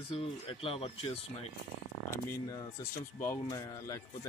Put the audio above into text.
ఎట్లా వర్క్ చేస్తున్నాయి, I mean systems బాగున్నాయా లేకపోతే.